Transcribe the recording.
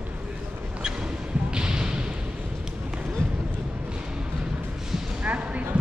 Athlete.